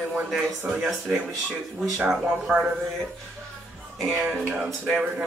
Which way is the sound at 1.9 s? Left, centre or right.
Centre.